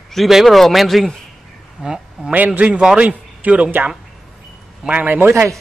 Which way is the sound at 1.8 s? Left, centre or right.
Centre.